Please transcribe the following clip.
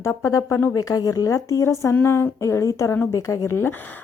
ದಪ್ಪ ದಪ್ಪನೂ ಬೇಕಾಗಿರಲಿಲ್ಲ, ತೀರಾ ಸಣ್ಣ ಎಳೆ ಥರನೂ ಬೇಕಾಗಿರಲಿಲ್ಲ.